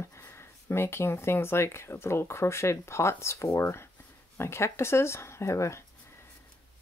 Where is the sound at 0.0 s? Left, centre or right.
Left.